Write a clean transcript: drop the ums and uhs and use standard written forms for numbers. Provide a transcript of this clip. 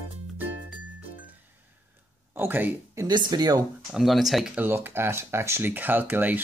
Okay, in this video I'm going to take a look at actually calculating